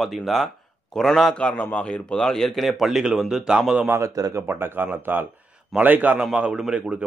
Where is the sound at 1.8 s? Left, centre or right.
Left.